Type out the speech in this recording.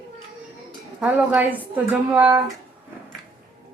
હાલો guys, તો જમવા.